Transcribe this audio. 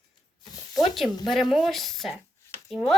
Потім беремо ось це. І